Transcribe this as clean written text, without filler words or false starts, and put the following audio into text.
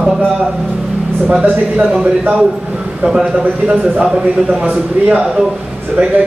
Apakah sepantasnya kita memberitahu kepada teman kita, Ustaz, apakah itu termasuk riya atau sebaiknya